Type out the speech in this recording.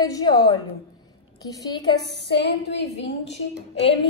De óleo, que fica 120 ml.